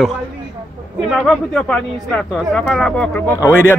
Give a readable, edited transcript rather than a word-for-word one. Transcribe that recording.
Him a go put you up on his status. Stop all a buckle, buckle. Away there.